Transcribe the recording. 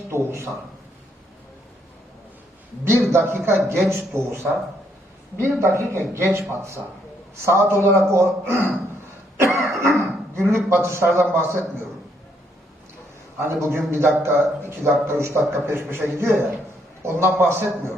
Doğsa, bir dakika geç doğsa, bir dakika geç batsa, saat olarak o günlük batışlardan bahsetmiyorum. Hani bugün bir dakika, 2 dakika, 3 dakika peş peşe gidiyor ya, ondan bahsetmiyorum.